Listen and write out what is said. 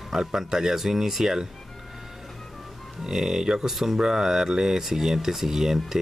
Al pantallazo inicial. Yo acostumbro a darle siguiente, siguiente.